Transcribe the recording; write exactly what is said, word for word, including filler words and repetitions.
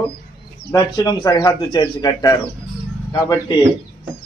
దక్షిణం సరిహద్దు చేర్చి కట్టారు. కాబట్టి.